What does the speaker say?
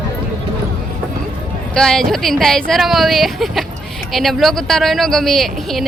તો અહીંયા જ્યોતિન થાય શરમ આવે, એને બ્લોગ ઉતારો ન ગમે એને.